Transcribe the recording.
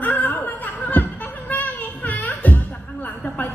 มาจากข้างหลังจะไปข้างหน้าไงคะ มาจากข้างหลังจะไป